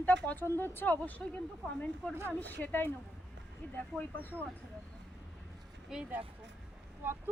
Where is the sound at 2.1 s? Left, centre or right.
Right.